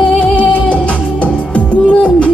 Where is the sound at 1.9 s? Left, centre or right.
Left.